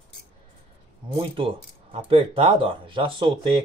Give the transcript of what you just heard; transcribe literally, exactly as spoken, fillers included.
Muito apertado, ó. Já soltei.